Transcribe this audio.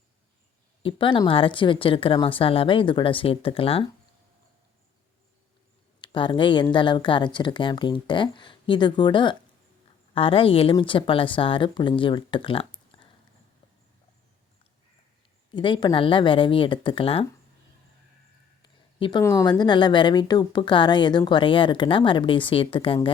இப்போ நம்ம அரைச்சி வச்சுருக்கிற மசாலாவை இது கூட சேர்த்துக்கலாம். பாருங்கள் எந்த அளவுக்கு அரைச்சிருக்கேன் அப்படின்ட்டு. இது கூட அரை எலுமிச்சைப்பழ சாறு புழிஞ்சு விட்டுக்கலாம். இதை இப்போ நல்லா விரவி எடுத்துக்கலாம். இப்போ வந்து நல்லா விரவிட்டு உப்பு காரம் எதுவும் குறையா இருக்குன்னா மறுபடியும் சேர்த்துக்கங்க.